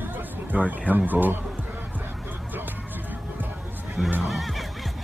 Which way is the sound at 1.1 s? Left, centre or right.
Right.